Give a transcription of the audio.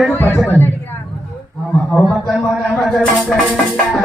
பச்சை தண்ணி. ஆமா, அவ மக்கள் மகள்.